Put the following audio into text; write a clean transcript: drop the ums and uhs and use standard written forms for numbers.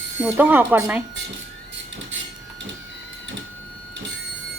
หนูต้องออกก่อนไหม